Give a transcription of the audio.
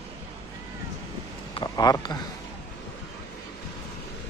Така арка.